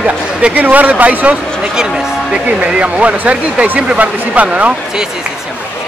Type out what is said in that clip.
¿De qué lugar de país sos? De Quilmes. De Quilmes, digamos. Bueno, cerquita y siempre participando, ¿no? Sí, siempre.